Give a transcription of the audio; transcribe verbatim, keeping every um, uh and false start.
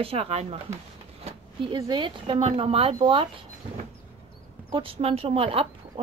Löcher reinmachen. Wie ihr seht, wenn man normal bohrt, rutscht man schon mal ab.